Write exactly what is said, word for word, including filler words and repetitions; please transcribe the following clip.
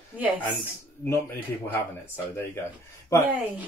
Yes. And not many people having it, so there you go. But Yay.